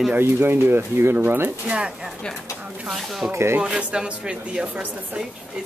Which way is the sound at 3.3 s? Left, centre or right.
Right.